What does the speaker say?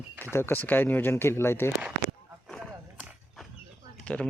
तिथं कसं काय नियोजन केलेलं आहे ते. तर.